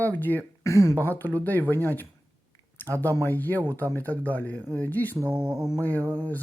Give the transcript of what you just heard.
Багато людей винять Адама і Єву там і так далі. Дійсно, ми